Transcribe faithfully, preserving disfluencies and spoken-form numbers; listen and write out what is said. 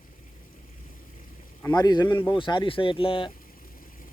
અમારી જમીન બહુ સારી છે એટલે.